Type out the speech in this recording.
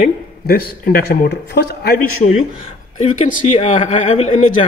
This induction motor. First I will show you. You can see I will energize.